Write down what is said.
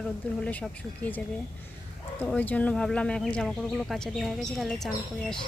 রোদ্দুর হলে সব শুকিয়ে যাবে। তো ওই জন্য ভাবলাম এখন জামা কাপড়গুলো কাচা দেওয়া হয়ে গেছে, তাহলে চান করে আসি।